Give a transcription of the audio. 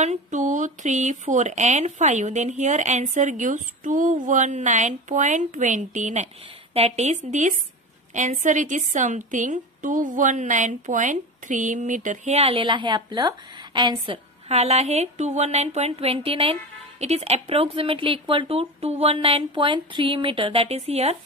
1, 2, 3, 4 and 5. Then here answer gives 219.29. That is, this answer, it is something 219.3 meter. हे आलेलं आहे आपलं answer. हा आला आहे 219.29. It is approximately equal to 219.3 meter. That is here.